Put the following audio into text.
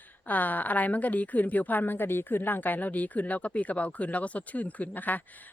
อะไรมันก็ดีขึ้นผิวพรรณมันก็ดีขึ้นร่างกายเราดีขึ้นเราก็ปรี้กระเปร่าขึ้นเราก็สดชื่นขึ้นนะคะ